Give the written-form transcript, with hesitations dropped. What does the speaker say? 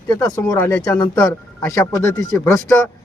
सत्यता समोर आल्याच्या नंतर अशा पद्धतीचे भ्रष्ट.